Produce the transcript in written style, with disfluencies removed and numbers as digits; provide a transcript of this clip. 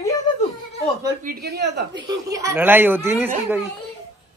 नहीं आता तू? ओ सॉरी, पीट के नहीं आता। लड़ाई होती नहीं इसकी कभी।